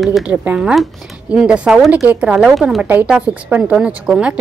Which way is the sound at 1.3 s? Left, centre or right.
Centre.